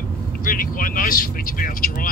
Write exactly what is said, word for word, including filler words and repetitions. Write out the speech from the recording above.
Really quite nice for me to be able to relax.